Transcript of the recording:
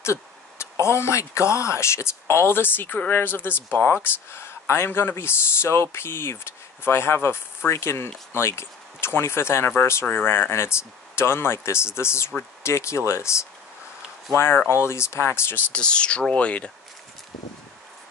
the... Oh my gosh, it's all the secret rares of this box? I am going to be so peeved if I have a freaking, like, 25th anniversary rare and it's done like this. This is ridiculous. Why are all these packs just destroyed?